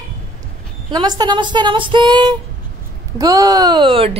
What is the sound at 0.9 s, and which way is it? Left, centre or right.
Speech, centre.